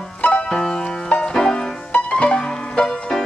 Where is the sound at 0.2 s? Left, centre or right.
Left.